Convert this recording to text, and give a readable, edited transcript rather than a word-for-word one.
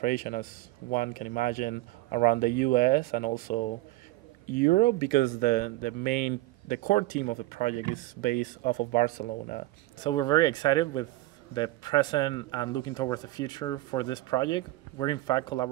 As one can imagine, around the US and also Europe, because the core team of the project is based off of Barcelona. So we're very excited with the present and looking towards the future for this project. We're in fact collaborating.